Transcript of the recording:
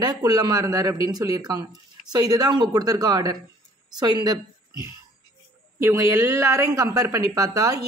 குள்ளமாக இருந்தார் அப்படின்னு சொல்லியிருக்காங்க. ஸோ இதுதான் அவங்க கொடுத்துருக்க ஆர்டர். ஸோ இந்த இவங்க எல்லாரையும் கம்பேர் பண்ணி பார்த்தா.